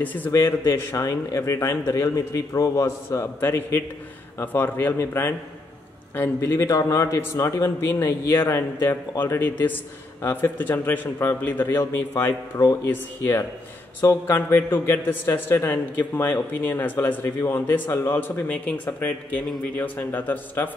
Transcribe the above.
This is where they shine every time. The Realme 3 Pro was a very hit for Realme brand, and believe it or not, it's not even been a year and they have already this fifth generation, probably the Realme 5 Pro is here. So can't wait to get this tested and give my opinion as well as review on this. I'll also be making separate gaming videos and other stuff.